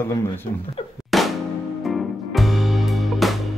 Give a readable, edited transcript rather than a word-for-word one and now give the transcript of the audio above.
Aldım ben şimdi.